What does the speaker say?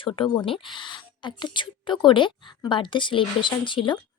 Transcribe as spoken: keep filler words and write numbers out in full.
ছোটো বোনের একটা ছোট্ট করে বার্থডে সেলিব্রেশান ছিল।